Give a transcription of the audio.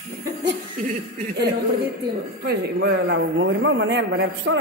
É não perder tempo. Pois, lá o meu irmão Manel Pistola.